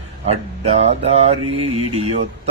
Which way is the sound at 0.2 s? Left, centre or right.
Right.